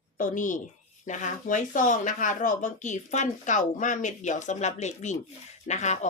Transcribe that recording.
ตัวนี้นะคะหวยซองนะคะ รอบวังกีฟันเก่ามาเม็ดเดียวสำหรับเลขวิ่งนะคะออก